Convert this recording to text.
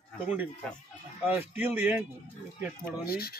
ತಗೊಂಡಿದ್ದಪ್ಪ. ಆ ಸ್ಟೀಲ್ ಏನು ಟೆಸ್ಟ್ ಮಾಡೋನಿ?